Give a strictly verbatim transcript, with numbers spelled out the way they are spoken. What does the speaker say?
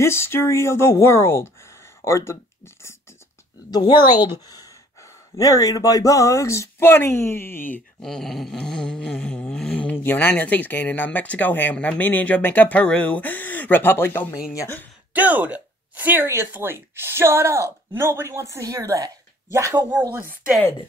History of the world, or the the world, narrated by Bugs Bunny. United States, Canada, Mexico, Ham, Armenia, Jamaica, Peru, Republic Domania. Dude, seriously, shut up. Nobody wants to hear that. Yakko World is dead.